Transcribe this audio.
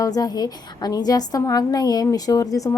आहे आणि जास्त महाग नाही आहे. मिशोवरती तुम्हाला.